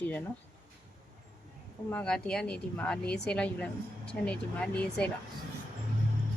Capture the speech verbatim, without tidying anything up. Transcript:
တည်တယ်နော်ဥပမာကဒီကနေဒီမှာလေးဆယ်လောက်ယူလိုက်မယ်ဒီကနေဒီမှာလေးဆယ်လောက်။